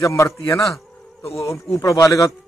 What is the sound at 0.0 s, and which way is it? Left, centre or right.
A man's voice, left.